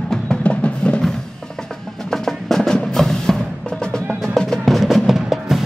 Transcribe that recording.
(no speech)